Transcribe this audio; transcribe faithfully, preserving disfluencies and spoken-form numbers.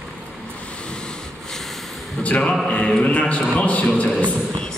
こちらは、えー、雲南省の白茶です。